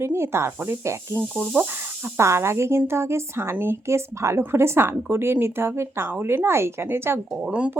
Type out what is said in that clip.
নিয়ে তারপরে প্যাকিং করব। আর তার আগে কিন্তু আগে সানিকে ভালো করে স্নান করিয়ে নিতে হবে, না হলে না এখানে যা গরম।